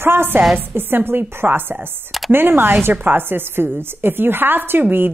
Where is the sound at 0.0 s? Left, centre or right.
Right.